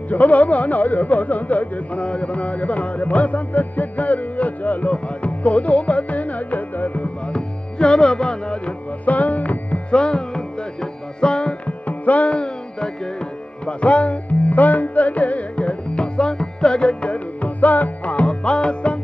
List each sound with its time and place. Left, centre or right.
0.1 s music: left
7.3 s music: left
9.0 s music: left
9.8 s music: left
11.6 s music: left